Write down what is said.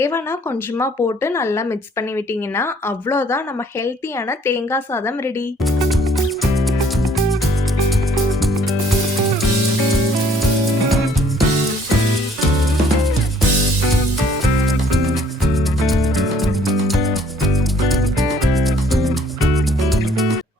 தேவைன்னா கொஞ்சமாக போட்டு நல்லா மிக்ஸ் பண்ணி விட்டிங்கன்னா அவ்வளோதான், நம்ம ஹெல்த்தியான தேங்காய் சாதம் ரெடி.